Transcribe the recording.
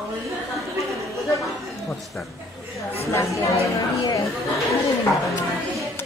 What's that? Snack area here. Narinig na.